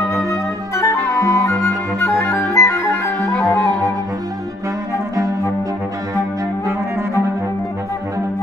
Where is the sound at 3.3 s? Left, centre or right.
Centre.